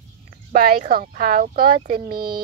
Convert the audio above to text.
ใบของเขาก็จะมี